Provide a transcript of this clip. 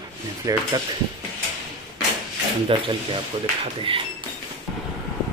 अपने फ्लैट तक। अंदर चल के आपको दिखाते हैं।